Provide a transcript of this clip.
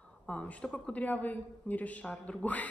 Еще такой кудрявый, не Ришар, другой.